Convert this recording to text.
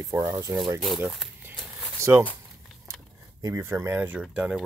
24 hours whenever I go there. So maybe if your manager had done it.